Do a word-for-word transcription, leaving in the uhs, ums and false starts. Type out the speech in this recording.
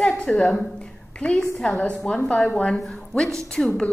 Said to them, "Please tell us one by one which two belong.